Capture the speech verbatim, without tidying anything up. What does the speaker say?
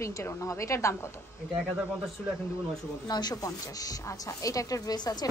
প্রিন্টের ওড়না হবে। এটার দাম কত? এটা এক হাজার পঞ্চাশ ছিল, এখন দিব নয়শো পঞ্চাশ। নয়শো পঞ্চাশ। আচ্ছা, এটা একটা ড্রেস আছে।